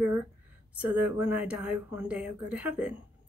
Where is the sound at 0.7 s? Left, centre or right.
Centre.